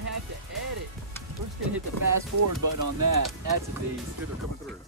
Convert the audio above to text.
Have to edit. We're just gonna hit the fast forward button on that. That's a beast. They're coming through.